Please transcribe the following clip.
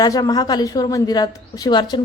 राजा महाकालेश्वर मंदिरात शिवार्चन.